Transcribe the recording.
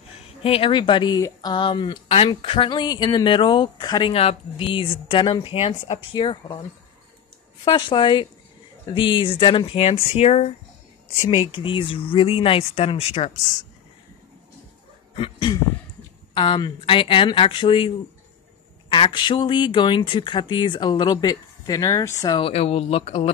Hey everybody, I'm currently in the middle cutting up these denim pants up here. Hold on. Flashlight. These denim pants here to make these really nice denim strips. I am actually going to cut these a little bit thinner so it will look a little